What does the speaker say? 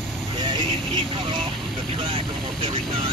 Yeah, he's coming off the track almost every time.